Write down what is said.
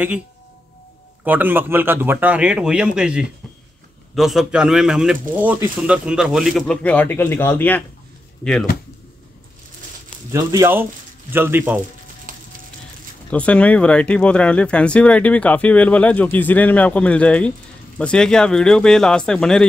Cotton मखमल का दुपट्टा, rate वही है मुकेश जी 295 में। हमने बहुत ही सुंदर सुंदर होली के उपलक्ष्य में आर्टिकल निकाल दिए हैं। ये लो, जल्दी आओ जल्दी पाओ। दोस्तों इनमें भी वैरायटी बहुत रहने वाली है, फैंसी वैरायटी भी काफ़ी अवेलेबल है जो कि इसी रेंज में आपको मिल जाएगी। बस ये कि आप वीडियो पे लास्ट तक बने रहिए।